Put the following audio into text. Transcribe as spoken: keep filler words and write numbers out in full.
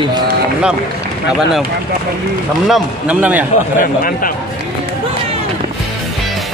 enam enam. Apa enam? enam enam. enam enam ya? Mantap.